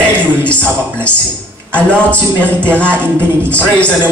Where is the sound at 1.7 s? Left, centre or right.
Centre.